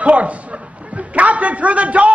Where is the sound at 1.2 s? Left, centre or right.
Right.